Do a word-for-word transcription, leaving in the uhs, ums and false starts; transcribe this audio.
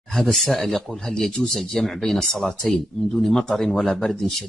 هذا السائل يقول: هل يجوز الجمع بين الصلاتين من دون مطر ولا برد شديد؟